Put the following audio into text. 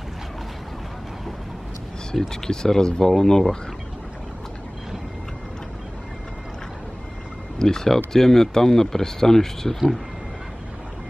Всички се развълнуваха. И сега отиваме там на пристанището.